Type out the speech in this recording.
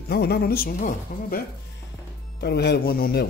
No, not on this one, huh? Oh, my bad. Thought we had one on that one.